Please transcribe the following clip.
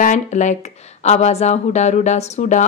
Brand like Avaza, Huda, Ruda, Suda,